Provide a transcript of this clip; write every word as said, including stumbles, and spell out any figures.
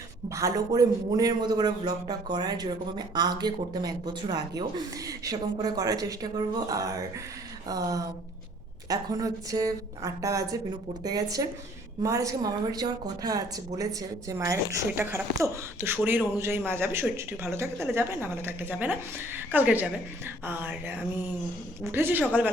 ভালো করে মনের মতো করে ব্লগটা করার, যেরকম আমি আগে করতাম এক বছর আগেও, সেরকম করে করার চেষ্টা করব। আর এখন হচ্ছে আটটা বাজে, বিনু পড়তে গেছে। মার আজকে মামার বাড়ি যাওয়ার কথা আছে, বলেছে যে মায়ের একটু শরীরটা খারাপ তো, তো শরীর অনুযায়ী মা যাবে, শরীর যদি ভালো থাকে তাহলে যাবে, না ভালো থাকলে যাবে না, কালকের যাবে। আর আমি উঠেছি সকালবেলা।